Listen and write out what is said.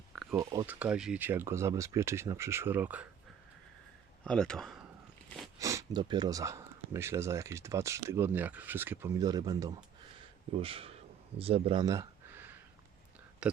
Go odkazić, jak go zabezpieczyć na przyszły rok. Ale to dopiero myślę, za jakieś 2-3 tygodnie, jak wszystkie pomidory będą już zebrane. Te,